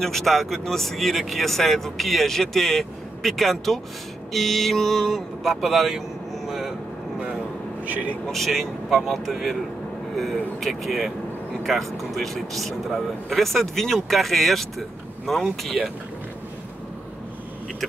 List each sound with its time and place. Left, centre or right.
0.0 s speech: centre
7.8 s speech: right
8.3 s speech: centre
10.6 s speech: centre